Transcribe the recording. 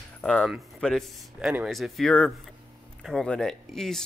But if, anyways, if you're holding it east